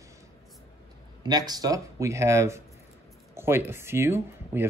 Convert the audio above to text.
Next up, we have quite a few. We have